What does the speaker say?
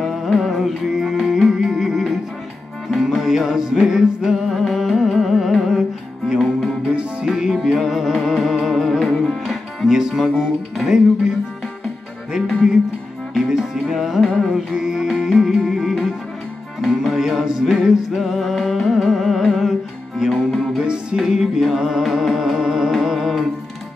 Жить. Ты моя звезда, я умру без тебя. Не смогу не любить, не любить и без тебя жить. Ты моя звезда, я умру без тебя.